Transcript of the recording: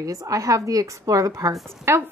I have the Explore the Parks.